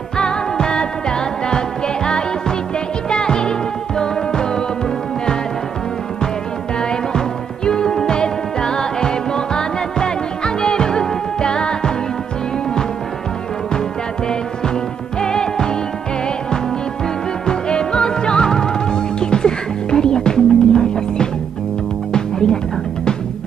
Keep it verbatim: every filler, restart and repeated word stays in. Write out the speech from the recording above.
あなただけ愛していたい。望むなら運命さえも夢さえもあなたにあげる。大地に舞い降りた天使、永遠に続くエモーション。不潔。イカリア君の匂いがする。ありがとう。